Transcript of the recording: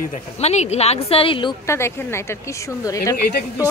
মানে লাক্সারি লুকটা দেখেন না, এটা কি সুন্দর। এটা কিন্তু।